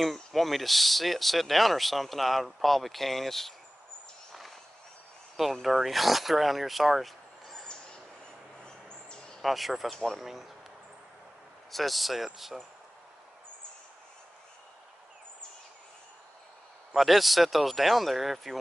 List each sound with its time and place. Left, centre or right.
0.0 s speech: centre
4.3 s a sound: centre
5.4 s speech: centre
8.6 s a sound: centre
9.4 s speech: centre
10.2 s speech: centre
11.7 s speech: centre
16.9 s speech: centre